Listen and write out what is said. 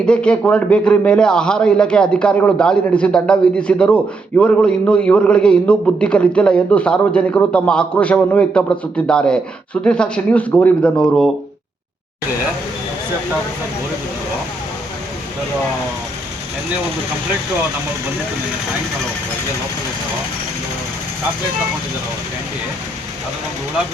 ಇದೇ cake world bakery ಮೇಲೆ ಆಹಾರ ಇಲಾಖೆ ಅಧಿಕಾರಿಗಳು ದಾಳಿ ನಡೆಸಿ ದಂಡ ವಿಧಿಸಿದರೂ ಇವರುಗಳಿಗೆ ಇನ್ನೂ ಬುದ್ಧಿ ಕಲಿತಿಲ್ಲ ಎಂದು ಸಾರ್ವಜನಿಕರು ತಮ್ಮ ಆಕ್ರೋಶವನ್ನು ವ್ಯಕ್ತಪಡಿಸುತ್ತಿದ್ದಾರೆ. ಸುದ್ದಿಸಾಕ್ಷಿ news, Gauribidanur. Safety officer, Gauribidanur sir. ನಿನ್ನೆ ಒಂದು ಕಂಪ್ಲೇಂಟು ನಮ್ಮಲ್ಲಿ ಬಂದಿತ್ತು. ನಿನ್ನೆ ಸಾಯಂಕಾಲ ಒಬ್ಬರು ಇಲ್ಲೇ ಲೋಕಲ್ ಇತ್ತು, ಒಂದು ಚಾಕ್ಲೇಟ್ ತಗೊಂಡಿದ್ದಾರೆ ಅವರು ಕ್ಯಾಂಡಿ, ಅದರಲ್ಲೊಂದು ಹುಳ.